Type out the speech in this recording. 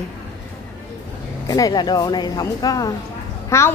Cái này là đồ này không có. Không.